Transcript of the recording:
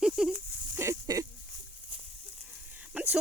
มันสุ